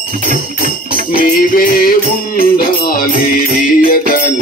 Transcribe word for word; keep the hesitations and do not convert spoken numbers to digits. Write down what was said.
నీవే ఉండాలి.